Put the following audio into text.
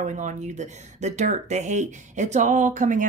On you, the dirt, the hate, it's all coming out.